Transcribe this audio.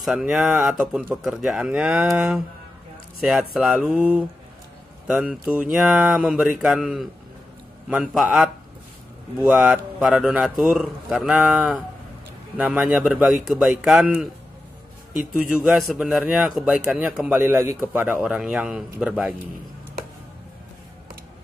Urusannya ataupun pekerjaannya, sehat selalu, tentunya memberikan manfaat buat para donatur, karena namanya berbagi kebaikan itu juga sebenarnya kebaikannya kembali lagi kepada orang yang berbagi.